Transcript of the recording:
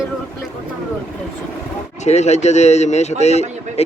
Role play করতাম, role play. ছেলে সাহায্য যে মেয়ের সাথে।